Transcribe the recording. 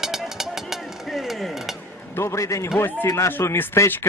Добрий день, гості нашого містечка.